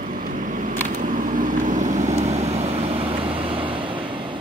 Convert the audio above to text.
(no speech)